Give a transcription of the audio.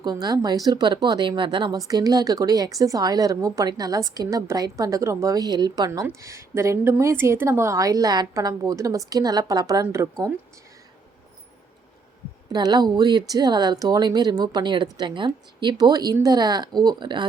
இருக்குங்க. மைசூர் பருப்பும் அதே மாதிரி தான் நம்ம ஸ்கின்ல இருக்கக்கூடிய எக்ஸஸ் ஆயிலை ரிமூவ் பண்ணிட்டு நல்லா ஸ்கின்னை பிரைட் பண்ணுறதுக்கு ரொம்பவே ஹெல்ப் பண்ணும். இந்த ரெண்டுமே சேர்த்து நம்ம ஆயிலில் ஆட் பண்ணும்போது நம்ம ஸ்கின் நல்லா பளபளன்னு இருக்கும். நல்லா ஊறிடுச்சு. அதில் தோலையுமே ரிமூவ் பண்ணி எடுத்துட்டேங்க. இப்போது இந்த